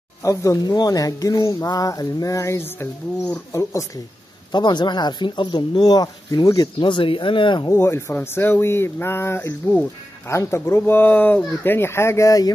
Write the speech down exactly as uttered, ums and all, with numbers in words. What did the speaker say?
أفضل نوع نهجنه مع الماعز البور الأصلي. طبعا زي ما إحنا عارفين أفضل نوع من وجهة نظري أنا هو الفرنساوي مع البور عن تجربة. وتاني حاجة.